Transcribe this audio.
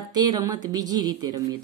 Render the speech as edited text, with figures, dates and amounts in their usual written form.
તે રમત બીજી રીતે રમીએ.